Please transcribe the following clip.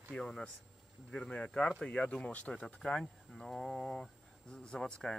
Такие у нас дверные карты. Я думал, что это ткань, но заводская.